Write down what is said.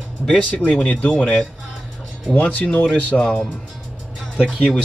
Basically, when you're doing it, once you notice the kiwi